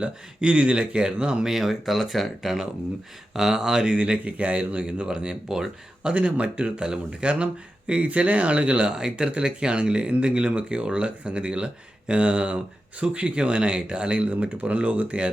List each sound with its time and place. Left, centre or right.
0.0 s speech: right
1.5 s speech: centre
3.3 s a sound: centre
3.8 s speech: right
5.5 s a sound: centre
6.1 s speech: right